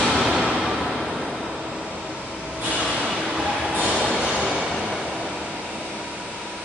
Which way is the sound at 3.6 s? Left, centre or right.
Right.